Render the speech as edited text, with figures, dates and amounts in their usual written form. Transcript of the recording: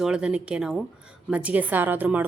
ಜೋಳದನ್ನಕ್ಕೆ ನಾವು ಮಜ್ಜಿಗೆ ಸಾರಾದರೂ.